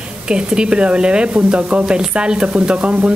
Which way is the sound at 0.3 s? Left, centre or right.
Centre.